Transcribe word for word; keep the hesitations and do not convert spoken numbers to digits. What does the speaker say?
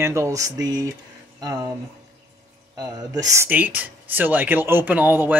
Handles the um, uh, the state. So like it'll open all the way.